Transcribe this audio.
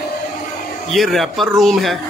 ये wrapper room है।